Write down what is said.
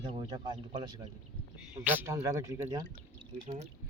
দেখো, এটা কাজ কলা শিখাচ্ছে। ব্যাগটা ব্যাগে ঢুকে দেন। ওই সময়।